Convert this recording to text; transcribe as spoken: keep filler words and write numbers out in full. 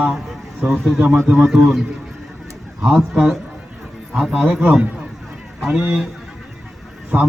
संस्थेच्या माध्यमातून हाच का हा कार्यक्रम आणि.